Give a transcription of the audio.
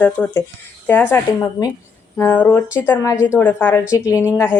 होते. त्यासाठी मग मी रोजची तर माझी थोडंफार जी क्लिनिंग आहे.